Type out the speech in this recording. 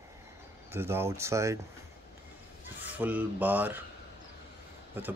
This is the outside, full bar with a